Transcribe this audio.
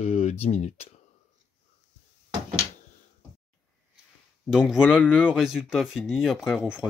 10 minutes. Donc voilà le résultat fini après refroidissement.